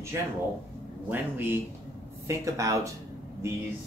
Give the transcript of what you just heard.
In general, when we think about these